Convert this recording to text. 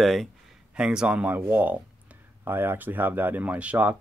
Hangs on my wall. I actually have that in my shop.